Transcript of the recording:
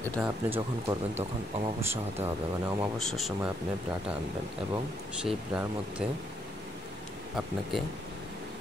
এটা আপনি যখন করবেন তখন অমাবস্যা হতে হবে, মানে অমাবস্যার সময় আপনি ব্রাটা আনবেন এবং সেই ব্রার মধ্যে আপনাকে।